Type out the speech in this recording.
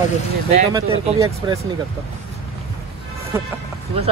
नहीं तो मैं तेरे को भी एक्सप्रेस नहीं करता।